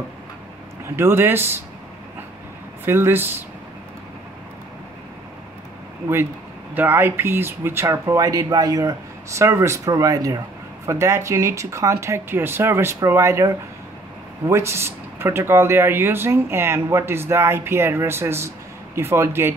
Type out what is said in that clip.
Do this, fill this with the IPs which are provided by your service provider. For that, you need to contact your service provider, which protocol they are using and what is the IP addresses default gate.